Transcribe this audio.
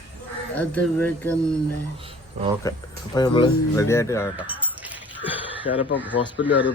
അത് വെക്കുന്നുണ്ട്. ഓക്കെ, അപ്പം നമ്മൾ റെഡിയായിട്ട് കാണട്ടോ. ഞാനിപ്പം ഹോസ്പിറ്റലിൽ.